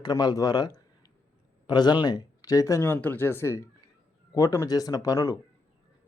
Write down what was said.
కార్యక్రమాల ద్వారా ప్రజల్ని చైతన్యవంతులు చేసి కూటమి చేసిన పనులు.